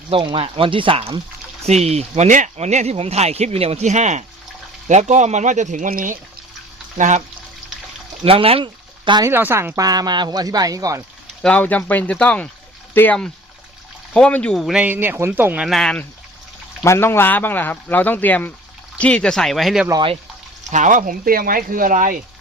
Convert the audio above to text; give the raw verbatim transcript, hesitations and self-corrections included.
ส่งอะวันที่สามสี่วันเนี้ยวันเนี้ยที่ผมถ่ายคลิปอยู่เนี่ยวันที่ห้า แล้วก็มันว่าจะถึงวันนี้ นะครับ ดังนั้นการที่เราสั่งปลามาผมอธิบายอย่างนี้ก่อน เราจำเป็นจะต้องเตรียม เพราะว่ามันอยู่ในเนี่ยขนส่งอะนาน มันต้องล้าบ้างแหละครับ เราต้องเตรียมที่จะใส่ไว้ให้เรียบร้อย ถามว่าผมเตรียมไว้คืออะไร